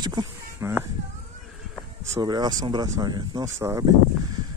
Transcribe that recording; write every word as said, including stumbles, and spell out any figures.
Né? Sobre a assombração a gente não sabe.